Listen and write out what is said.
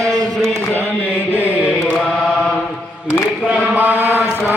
Shri Shani Deva. Vikrama.